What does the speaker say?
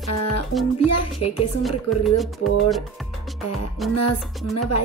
a un viaje que es un recorrido por una